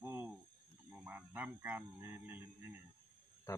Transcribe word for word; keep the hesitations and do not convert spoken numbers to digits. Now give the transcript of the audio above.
Untuk memadamkan lilin-lilin ini.